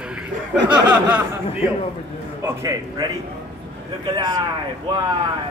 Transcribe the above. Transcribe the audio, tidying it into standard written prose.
Deal. Okay, ready? Look alive. 1.